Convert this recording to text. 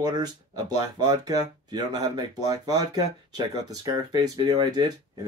Quarters of black vodka. If you don't know how to make black vodka, check out the Scarface video I did in